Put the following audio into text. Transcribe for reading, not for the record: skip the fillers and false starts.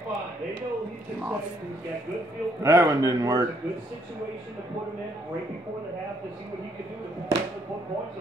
Came off. That one didn't work. Good situation to put him in right before the half to see what he could do to potentially put points.